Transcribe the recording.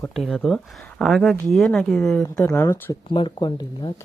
ಕೊಟ್ಟಿರೋದು. ಹಾಗಾಗಿ ಏನಾಗಿದೆ ಅಂತ ನಾನು ಚೆಕ್ ಮಾಡ್ಕೊಂಡಿಲ್ಲ.